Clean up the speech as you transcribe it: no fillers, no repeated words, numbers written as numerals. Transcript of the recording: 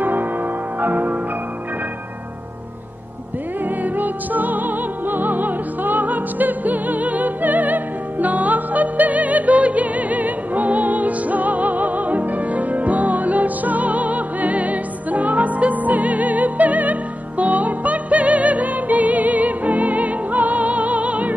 Տէրոջ համար խաչ կը կրեմ, նախատուելու եմ յօժար։ Բոլոր շահերս վնաս կը սեպեմ, որ փառք բերեմ իրեն Հայր։